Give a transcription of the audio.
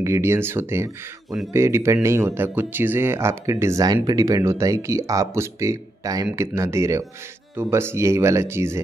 Ingredients होते हैं उन पे डिपेंड नहीं होता, कुछ चीज़ें आपके डिज़ाइन पे डिपेंड होता है कि आप उस पर टाइम कितना दे रहे हो। तो बस यही वाला चीज़ है।